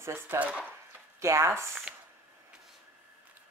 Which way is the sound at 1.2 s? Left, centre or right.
Right.